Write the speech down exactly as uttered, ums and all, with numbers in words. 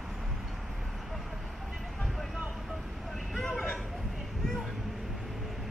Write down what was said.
Really? Really?